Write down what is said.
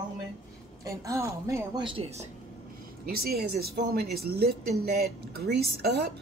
Foaming. And oh man, watch this. You see as it's foaming, it's lifting that grease up.